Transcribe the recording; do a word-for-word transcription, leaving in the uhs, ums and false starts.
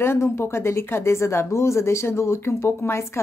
Um pouco a delicadeza da blusa, deixando o look um pouco mais